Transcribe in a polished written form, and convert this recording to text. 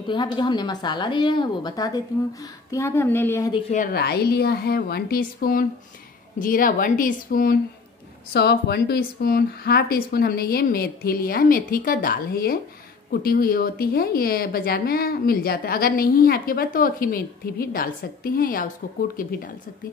तो यहाँ पे जो हमने मसाला लिया है वो बता देती हूँ। तो यहाँ पे हमने लिया है, देखिए राई लिया है 1 टीस्पून, जीरा 1 टीस्पून, सौंफ 1 teaspoon, half teaspoon हमने ये मेथी लिया है। मेथी का दाल है, ये कुटी हुई होती है, ये बाज़ार में मिल जाता है। अगर नहीं है आपके पास तो अखी मेथी भी डाल सकती हैं या उसको कूट के भी डाल सकती हैं।